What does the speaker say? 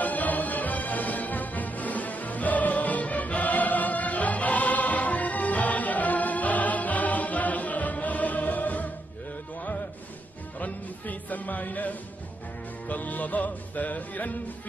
يا دعاء رن في سمعنا كاللظى ثائرا.